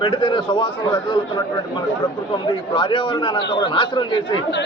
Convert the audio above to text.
పెడితేనే సువాసనలు వెదజల్లుతున్నటువంటి మనకు ప్రకృతి ఉంది. ఈ పర్యావరణాన్ని అంతా కూడా నాశనం చేసి.